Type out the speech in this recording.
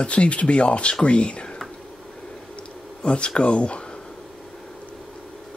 It seems to be off screen. Let's go.